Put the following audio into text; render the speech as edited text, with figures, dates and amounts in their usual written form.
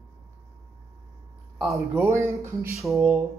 Outgoing control.